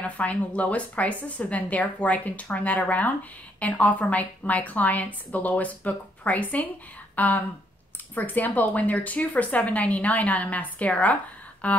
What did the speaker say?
To find the lowest prices, so then therefore I can turn that around and offer my clients the lowest book pricing. For example, when they're 2 for $7.99 on a mascara,